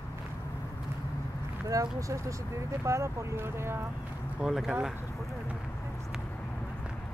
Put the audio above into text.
Μπράβο σας, το συντηρείτε πάρα πολύ ωραία. Όλα καλά. Μπράβο σας, πολύ ωραία.